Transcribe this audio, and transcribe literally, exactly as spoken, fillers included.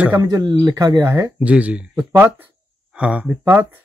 में जो लिखा गया है। जी जी। उत्पात, हाँ, वित्पात।